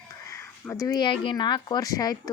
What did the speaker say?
ಮದುವೆಯಾಗಿ 4 ವರ್ಷ ಆಯಿತು.